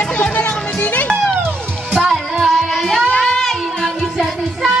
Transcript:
Palayain ang isa't isa.